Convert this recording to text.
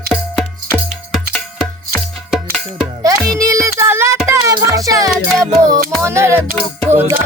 এই নীল জলেতে ভাসায় দেব মনের দুঃখ।